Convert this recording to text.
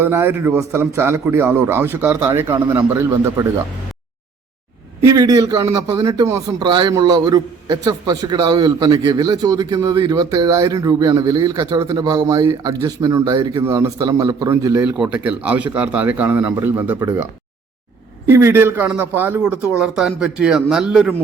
10,000 രൂപ. സ്ഥലം ചാലക്കുടി ആളൂർ. ആവശ്യക്കാർ താഴെ കാണുന്ന നമ്പറിൽ ബന്ധപ്പെടുക. ഈ വീഡിയോയിൽ കാണുന്ന 18 മാസം പ്രായമുള്ള ഒരു HF പശുക്കിടാവ് വിൽപ്പനയ്ക്ക്. വില ചോദിക്കുന്നത് 27,000 രൂപയാണ്. വിലയിൽ കച്ചവടത്തിന്റെ ഭാഗമായി അഡ്ജസ്റ്റ്മെന്റ് ഉണ്ടായിരിക്കുന്നതാണ്. സ്ഥലം മലപ്പുറം ജില്ലയിൽ കോട്ടയ്ക്കൽ. ആവശ്യക്കാർ താഴെ കാണുന്ന നമ്പറിൽ ബന്ധപ്പെടുക. ഈ വീഡിയോയിൽ കാണുന്ന പാല് കൊടുത്ത് വളർത്താൻ പറ്റിയ നല്ലൊരു